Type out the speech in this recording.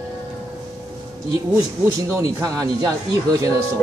你无形中你看啊，你这样一和弦的手。